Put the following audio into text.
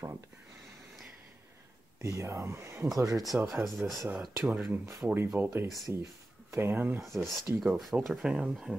Front. The enclosure itself has this 240 volt AC fan. It's a Stigo filter fan, and